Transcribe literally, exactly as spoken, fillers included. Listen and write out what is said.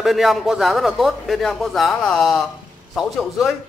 Bên em có giá rất là tốt, bên em có giá là sáu triệu rưỡi.